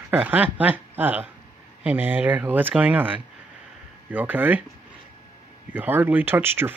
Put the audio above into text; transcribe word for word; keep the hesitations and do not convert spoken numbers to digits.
Uh, huh? What? Oh. Hey, manager, what's going on? You okay? You hardly touched your